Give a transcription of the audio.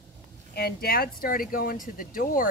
And Dad started going to the door.